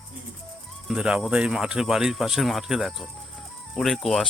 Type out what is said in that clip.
বন্ধুরা, আমাদের এই মাঠের বাড়ির পাশের মাঠে দেখো ওরে কুয়াশা।